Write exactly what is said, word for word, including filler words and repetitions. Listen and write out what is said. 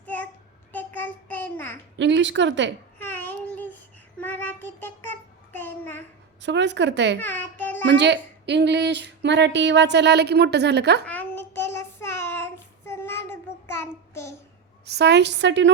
ते ते करते ना. इंग्लिश करते? हा, इंग्लिश, मराठी ते करते ना. सगळंच करते? हा, त्याला. म्हणजे इंग्लिश, मराठी वाचायला आलं की मोठं झालं का? आणि त्याला सायन्स नोटबुक आणते. सायन्ससाठी.